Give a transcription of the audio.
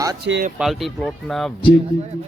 આ છે પાર્ટી પ્લોટના.